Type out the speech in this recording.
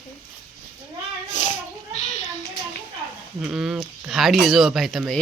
હાડીઓ જોવો ભાઈ તમે.